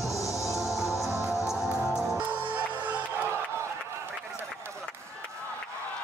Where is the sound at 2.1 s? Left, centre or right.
Centre.